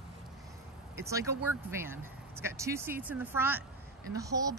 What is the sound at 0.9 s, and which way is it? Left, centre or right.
A woman's voice, centre.